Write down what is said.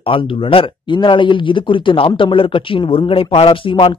ஆழ்ந்துள்ளனர். இந்த நிலையில் இது குறித்து நாம் தமிழர் கட்சியின் ஒருங்கிணைப்பாளர் சீமான்.